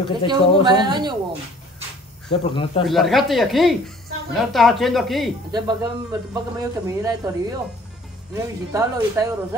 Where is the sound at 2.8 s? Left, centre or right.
Centre.